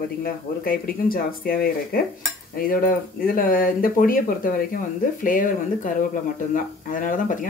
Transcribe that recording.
பார்த்தீங்களா, ஒரு கைப்பிடிக்கும் ஜாஸ்தியாகவே இருக்குது. இதில் இந்த பொடியை பொறுத்த வரைக்கும் வந்து ஃப்ளேவர் வந்து கருவேப்பிலை மட்டும்தான். அதனால தான் பார்த்தீங்கன்னா.